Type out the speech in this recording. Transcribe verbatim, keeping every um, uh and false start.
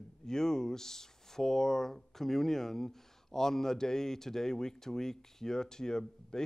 use for communion on a day-to-day, week-to-week, year-to-year basis.